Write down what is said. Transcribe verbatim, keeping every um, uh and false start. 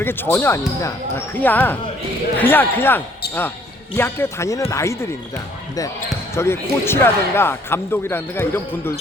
그게 전혀 아닙니다. 아, 그냥 그냥 그냥 아, 이 학교에 다니는 아이들입니다. 근데 저기 코치라든가 감독이라든가 이런 분들.